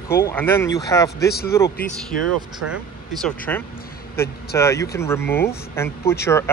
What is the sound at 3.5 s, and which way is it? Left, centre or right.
Speech, centre.